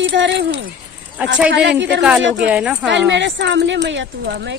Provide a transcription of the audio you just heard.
इधर ही हूँ। अच्छा, इधर इंतकाल हो गया है ना? हाँ। कल मेरे सामने मैयत हुआ, मैं।